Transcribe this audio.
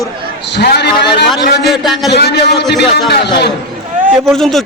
আবার মানিকগঞ্জে টাঙ্গাইলের দিকে যত দূর আছে আমরা যাই আর কি। এ পর্যন্ত।